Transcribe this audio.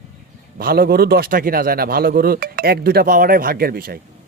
ভালো গরু 10টা কিনা যায় না, ভালো গরু এক দুটা পাওয়াটাই ভাগ্যের বিষয়।